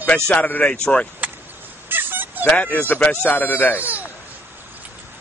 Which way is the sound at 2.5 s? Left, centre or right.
Left.